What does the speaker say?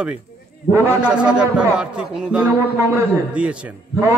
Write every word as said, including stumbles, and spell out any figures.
পঞ্চাশ হাজার টাকা আর্থিক অনুদান দিয়েছেন।